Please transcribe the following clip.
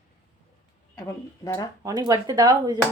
এখন দাঁড়া। অনেক বাড়িতে দাও, ওই জন্য।